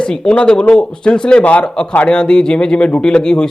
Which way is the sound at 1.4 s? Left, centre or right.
Left.